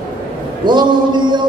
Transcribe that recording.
ورضي.